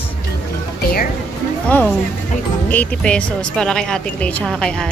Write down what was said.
Pair? Oh, 80 pesos para kay Ate Clay tsaka kay.